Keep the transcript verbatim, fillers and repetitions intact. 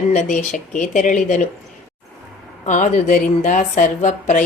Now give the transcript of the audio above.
ತನ್ನ ದೇಶಕ್ಕೆ ತೆರಳಿದನು. ಆದುದರಿಂದ ಸರ್ವ.